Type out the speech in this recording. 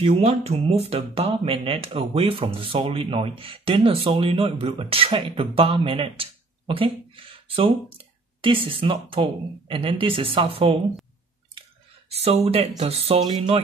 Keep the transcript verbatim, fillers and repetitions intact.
You want to move the bar magnet away from the solenoid, then the solenoid will attract the bar magnet. Okay, so this is north pole and then this is south pole, so that the solenoid